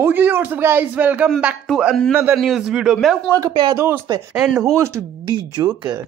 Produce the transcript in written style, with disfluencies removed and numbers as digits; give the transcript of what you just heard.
What's up guys, welcome back to another news video. मैं हूं आपका प्यारा दोस्त and host the joker.